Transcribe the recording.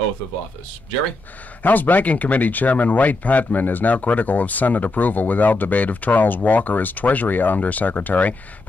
Oath of office. Jerry? House Banking Committee Chairman Wright Patman is now critical of Senate approval without debate of Charles Walker as Treasury Undersecretary.